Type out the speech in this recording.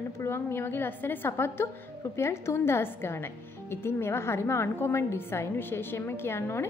පුළුවන් මේ වගේ ලස්සන සපත්තු රුපියල් 3000 ගාණයි. ඉතින් මේවා හරිම අන්කොමන් ඩිසයින්, විශේෂයෙන්ම කියන්න ඕනේ.